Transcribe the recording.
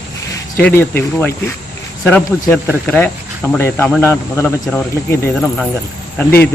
ஸ்டேடியத்தை உருவாக்கி சிறப்பு சேர்த்திருக்கிற நம்முடைய தமிழ்நாடு முதலமைச்சர் அவர்களுக்கு இன்றைய தினம் நாங்கள் நன்றியை.